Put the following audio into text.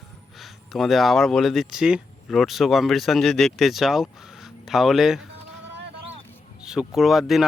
তোমাদের আবার বলে দিচ্ছি, road show competition যদি দেখতে চাও তাহলে শুক্রবার দিন।